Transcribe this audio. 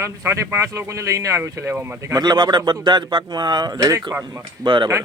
સાથે પાંચ લોકોને લઈને આવ્યો છે લેવા માટે, કારણ કે મતલબ આપણે બધા જ પાકમાં દરેક પાકમાં. બરાબર.